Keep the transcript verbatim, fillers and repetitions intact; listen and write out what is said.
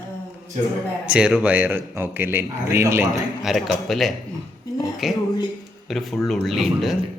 ചെറുപയർ. Okay, green ലെന്റിൽ അര cup അല്ലേ? ഓക്കെ, ഒരു ഫുൾ ഉള്ളി ഉണ്ട്.